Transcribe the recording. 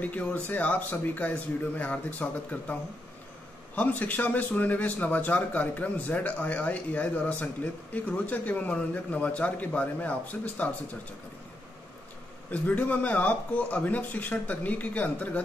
की ओर से आप सभी का इस वीडियो में हार्दिक स्वागत करता हूं। हम शिक्षा में शून्य निवेश नवाचार कार्यक्रम ZIIAI द्वारा संकलित एक रोचक एवं मनोरंजक नवाचार के बारे में आपसे विस्तार से चर्चा करेंगे। इस वीडियो में मैं आपको अभिनव शिक्षण तकनीक के अंतर्गत